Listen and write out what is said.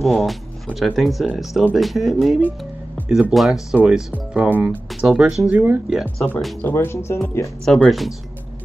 All, which I think is still a big hit, maybe, is a Blastoise from Celebrations, you were? Yeah, Celebrations. Celebrations? Yeah, Celebrations.